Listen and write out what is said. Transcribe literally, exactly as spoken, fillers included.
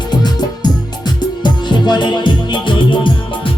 সে কলের একটি যোজনা।